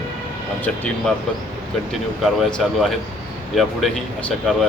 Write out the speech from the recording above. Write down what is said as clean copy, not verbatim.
आमच्या टीममार्फत कंटिन्यू कारवाया चालू आहेत. यापुढेही अशा कारवाया.